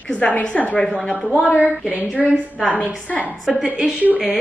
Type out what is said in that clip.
Because that makes sense, right? Filling up the water, getting drinks, that makes sense. But the issue